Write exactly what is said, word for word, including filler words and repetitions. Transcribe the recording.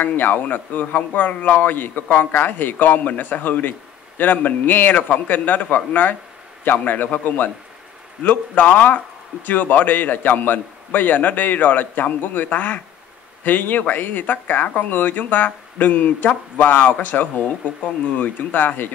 Ăn nhậu nè, tôi không có lo gì có con cái, thì con mình nó sẽ hư đi. Cho nên mình nghe được phẩm kinh đó, Đức Phật nói chồng này là phải của mình. Lúc đó chưa bỏ đi là chồng mình, bây giờ nó đi rồi là chồng của người ta. Thì như vậy thì tất cả con người chúng ta đừng chấp vào cái sở hữu của con người chúng ta thì.